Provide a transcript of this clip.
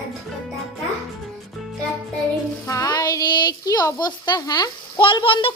হায় রে, কি অবস্থা! হ্যাঁ, কল বন্ধ।